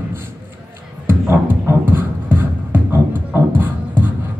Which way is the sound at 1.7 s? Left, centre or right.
Right.